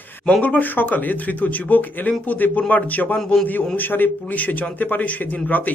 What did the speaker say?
মঙ্গলবার সকালে ধৃত যুবক এলেম্পু দেববর্মার জবানবন্দি অনুসারে পুলিশে জানতে পারে সেদিন রাতে।